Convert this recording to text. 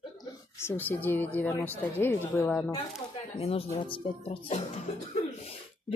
79,99 было оно, минус 25%.